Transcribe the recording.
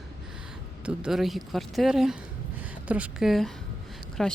Тут дорогі квартири, трошки краще.